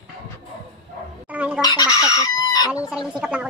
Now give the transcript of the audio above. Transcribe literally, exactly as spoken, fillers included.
Ito na nga yung nagawa natin back no? Bali, sariling sikap lang ako.